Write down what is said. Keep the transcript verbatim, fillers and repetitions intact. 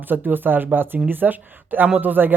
জাতীয় চাষ বা চিংড়ি চাষ। তো এমতো জায়গায়।